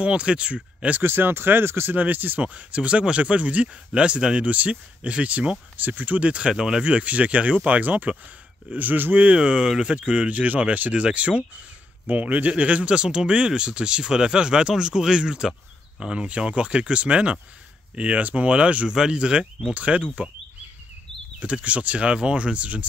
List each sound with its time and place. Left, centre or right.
0.0 s speech: right
0.9 s speech: right
2.0 s speech: right
5.8 s speech: right
9.3 s speech: centre
21.4 s speech: right